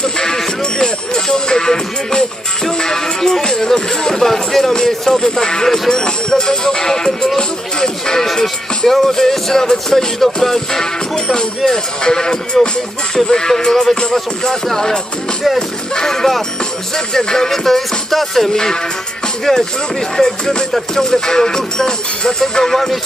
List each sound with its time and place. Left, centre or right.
0.0 s music: centre
8.8 s music: centre
10.7 s music: centre
17.5 s music: centre
18.5 s music: centre